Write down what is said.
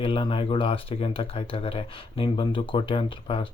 ಎಲ್ಲ ನಾಯಿಗಳು ಆಸ್ತಿಗೆ ಅಂತ ಕಾಯ್ತಾ ಇದ್ದಾರೆ, ನೀನು ಬಂದು ಕೋಟ್ಯಾಂತರ ರೂಪಾಯಿ.